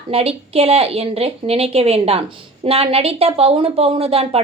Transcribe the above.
நடிக்கல என்று நினைக்க வேண்டாம். நான் நடித்த பவுனு பவுனு தான்.